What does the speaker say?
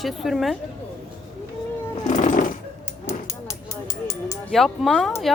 Şey sürme. Yapma.